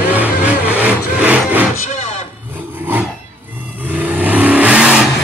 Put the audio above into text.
Job.